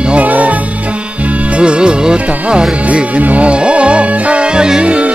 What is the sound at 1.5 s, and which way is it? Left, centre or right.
Speech, right.